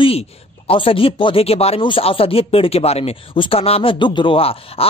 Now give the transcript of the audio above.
औषधीय पौधे के बारे में, उस औषधीय पेड़ के बारे में, उसका नाम है दुग्धरोहा।